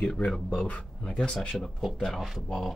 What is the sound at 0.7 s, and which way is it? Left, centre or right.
Speech, left.